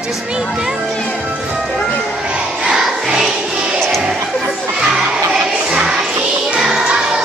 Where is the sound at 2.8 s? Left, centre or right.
Centre.